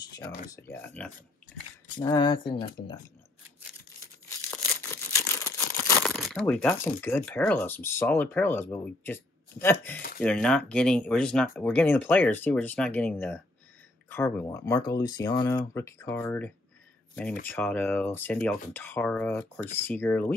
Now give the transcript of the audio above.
Jones. So yeah, nothing. Nothing, nothing, nothing, nothing. Oh, we got some good parallels, some solid parallels, but we just, they're not getting, we're just not, we're getting the players too. We're just not getting the card we want. Marco Luciano, rookie card. Manny Machado, Sandy Alcantara, Corey Seager, Luis.